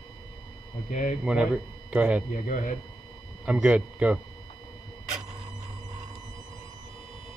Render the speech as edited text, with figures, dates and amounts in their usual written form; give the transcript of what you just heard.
Okay. Whenever. Go ahead. Yeah, go ahead. I'm good. Go.